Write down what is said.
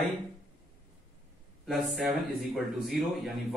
plus 7 is equal to 0, यानी